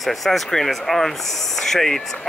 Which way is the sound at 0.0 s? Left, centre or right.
Centre.